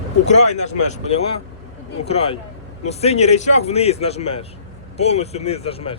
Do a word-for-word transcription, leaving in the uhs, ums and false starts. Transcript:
У край нажмеш, поняла? У край. Ну, синій рычаг вниз нажмеш. Повністю вниз зажмеш.